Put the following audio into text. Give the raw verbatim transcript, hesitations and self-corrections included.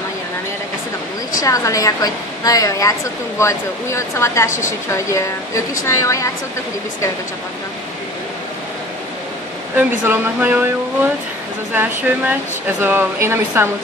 Annyira nem érdekel, szerintem a Dunit se. Az a lényeg, hogy nagyon jól játszottunk, volt újoncavatás is, úgyhogy ők is nagyon jól játszottak, úgyhogy büszke vagyok a csapatra. Önbizalomnak nagyon jó volt ez az első meccs, ez a, én nem is számoltam.